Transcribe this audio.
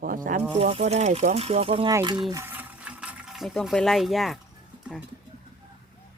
ขอสามตัวก็ได้สองตัวก็ง่ายดี ไม่ต้องไปไล่ยากค่ะ